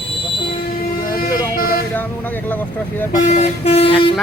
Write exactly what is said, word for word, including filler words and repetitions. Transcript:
পাশাপাশি এটা আমি ওনাকে এক লাখ অষ্টআশি হাজার পাঁচশো টাকা। এক লাখ।